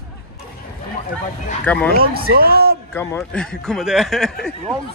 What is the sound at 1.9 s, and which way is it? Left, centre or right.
Speech, right.